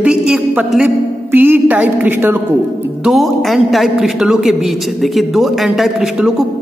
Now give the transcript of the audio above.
यदि एक पतले P type crystal को दो एन टाइप क्रिस्टलों के बीच, देखिए दो एन टाइप क्रिस्टलों को